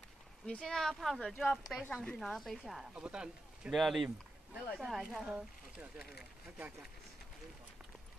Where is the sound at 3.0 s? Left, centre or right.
Centre.